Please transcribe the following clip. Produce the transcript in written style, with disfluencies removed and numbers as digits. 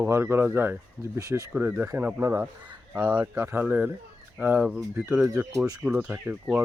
ব্যবহার করা যায়। যে বিশেষ করে দেখেন আপনারা কাঁঠালের ভিতরে যে কোষগুলো থাকে, কোয়া।